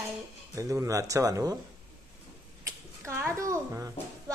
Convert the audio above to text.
ఎందుకు, నువ్వు నచ్చవా నువ్వు? కాదు.